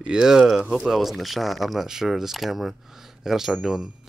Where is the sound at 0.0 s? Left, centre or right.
Centre.